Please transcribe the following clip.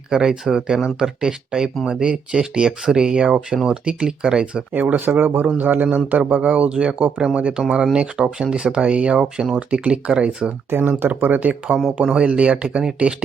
करायचं. त्यानंतर टेस्ट टाईपमध्ये chest x ray या ऑप्शनवरती क्लिक करायचं. एवढं सगळं भरून झाल्यानंतर बघा, उजव्या कोपऱ्यामध्ये तुम्हाला नेक्स्ट ऑप्शन दिसत आहे, या ऑप्शनवरती क्लिक करायचं. त्यानंतर परत एक फॉर्म ओपन होईल. या ठिकाणी टेस्ट.